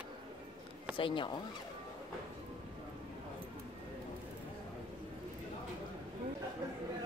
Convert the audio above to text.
Size nhỏ.